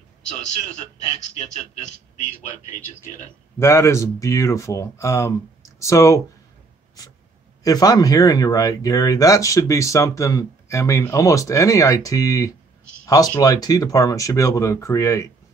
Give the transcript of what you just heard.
So as soon as the PACS gets it, these web pages get it. That is beautiful. So if I'm hearing you right, Gary, that should be something, I mean, almost any hospital IT department should be able to create.